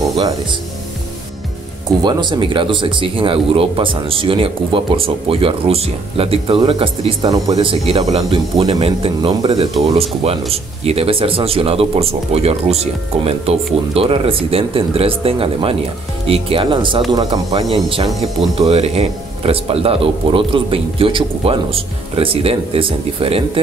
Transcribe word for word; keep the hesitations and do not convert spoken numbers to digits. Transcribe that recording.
Hogares. Cubanos emigrados exigen a Europa sancione a Cuba por su apoyo a Rusia. La dictadura castrista no puede seguir hablando impunemente en nombre de todos los cubanos y debe ser sancionado por su apoyo a Rusia, comentó Fundora, residente en Dresden, Alemania, y que ha lanzado una campaña en change punto org, respaldado por otros veintiocho cubanos residentes en diferentes